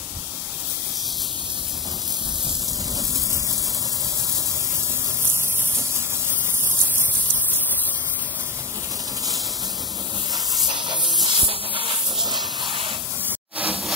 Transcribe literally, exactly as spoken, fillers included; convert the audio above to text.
(no speech)